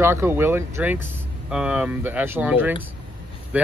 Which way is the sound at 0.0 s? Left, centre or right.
Centre.